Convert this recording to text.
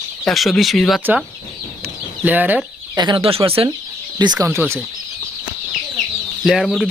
120 piece বাচ্চা লেয়ারের, এখানে 10% ডিসকাউন্ট চলছে। লেয়ার মুরগি।